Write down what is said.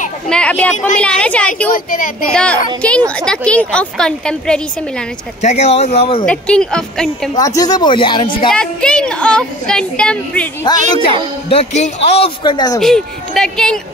मैं अभी आपको मिलाना चाहती हूँ the king of contemporary से मिलाना चाहती हूँ। क्या क्या, वापस वापस। The king of contemporary. अच्छे से बोल यार Anshika. The king of contemporary. हाँ, रुक जाओ। The king of contemporary. The king.